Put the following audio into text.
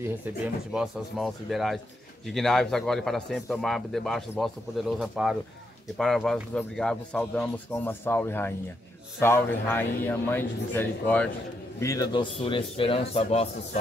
Recebemos de vossas mãos liberais. Dignai-vos agora e para sempre tomarmos debaixo do vosso poderoso amparo. E para vós vos obrigar, vos saudamos com uma salve, Rainha. Salve, Rainha, Mãe de Misericórdia, vida, doçura e esperança, vosso.